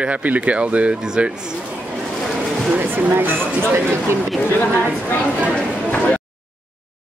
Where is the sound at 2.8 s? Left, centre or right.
Right.